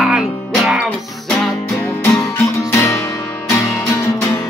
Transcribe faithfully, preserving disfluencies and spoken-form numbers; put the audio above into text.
Run, something.